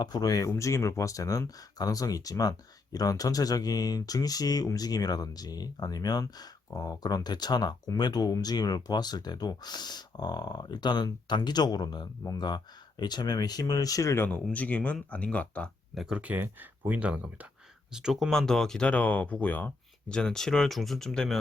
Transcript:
앞으로의 움직임을 보았을 때는 가능성이 있지만 이런 전체적인 증시 움직임이라든지 아니면 그런 대차나 공매도 움직임을 보았을 때도 일단은 단기적으로는 뭔가 HMM의 힘을 실으려는 움직임은 아닌 것 같다. 네, 그렇게 보인다는 겁니다. 그래서 조금만 더 기다려 보고요. 이제는 7월 중순쯤 되면